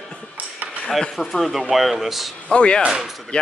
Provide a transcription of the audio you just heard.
I prefer the wireless. Oh yeah.